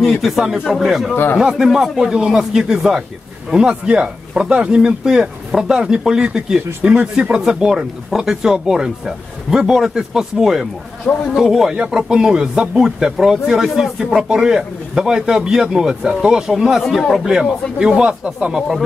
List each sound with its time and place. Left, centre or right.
0.0 s speech: centre
1.1 s a man's voice: left
1.4 s speech: centre